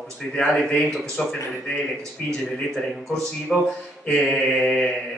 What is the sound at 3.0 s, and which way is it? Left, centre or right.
Speech, centre.